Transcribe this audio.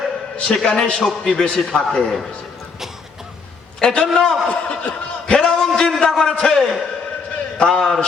সেখানে শক্তি বেশি থাকে। এজন্য ফেরাউন চিন্তা করেছে তার।